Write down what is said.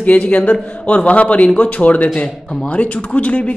Cage के अंदर और वहां पर इनको छोड़ देते हैं। हमारे चुटकू जलेबी।